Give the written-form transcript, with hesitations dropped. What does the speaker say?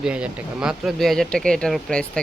2000 টাকা, মাত্র 2000 টাকা এটার প্রাইস।